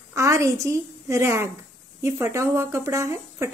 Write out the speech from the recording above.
RAG rag, ये फटा हुआ कपड़ा है, फटा।